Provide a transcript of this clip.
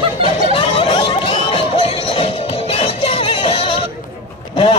Дьэ,